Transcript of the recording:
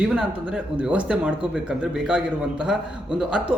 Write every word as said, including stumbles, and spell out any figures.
ಜೀವನ ಅಂತಂದರೆ ಒಂದು ವ್ಯವಸ್ಥೆ ಮಾಡ್ಕೋಬೇಕಂದ್ರೆ ಬೇಕಾಗಿರುವಂತಹ ಒಂದು ಹತ್ತು.